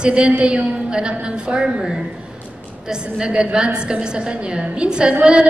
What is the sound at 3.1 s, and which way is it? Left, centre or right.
A woman's voice, centre.